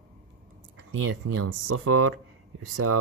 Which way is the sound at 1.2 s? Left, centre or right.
Right.